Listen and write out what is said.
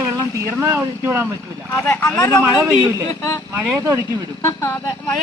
വെള്ളം തീർന്നാ ഒഴുക്കി വിടാൻ പറ്റൂല. അതെ, അന്നേരം മഴ പെയ്യൂലേ, മഴയത്ത് ഒഴുക്കി വിടും. അതെ, മഴ.